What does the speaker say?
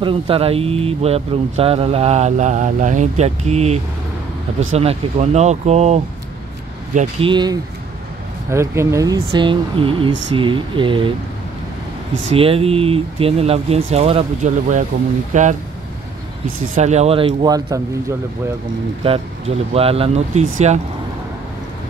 Preguntar ahí, voy a preguntar a la gente aquí, a personas que conozco de aquí, a ver qué me dicen y si Eddie tiene la audiencia ahora, pues yo le voy a comunicar. Y si sale ahora igual, también yo les voy a comunicar, yo les voy a dar la noticia.